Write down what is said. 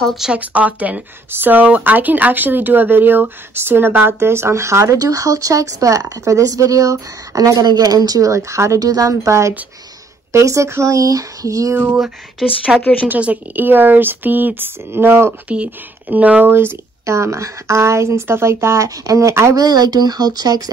Health checks often. So I can actually do a video soon about this on how to do health checks, but for this video, I'm not gonna get into like how to do them, but basically you just check your chinchillas, like ears, feet, nose, eyes and stuff like that. And I really like doing health checks.